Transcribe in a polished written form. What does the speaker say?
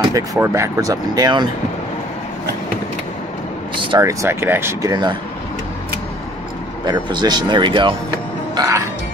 Pick forward, backwards, up and down. Start it so I could actually get in a better position. There we go.